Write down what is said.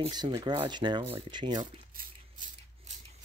Tank's in the garage now, like a champ.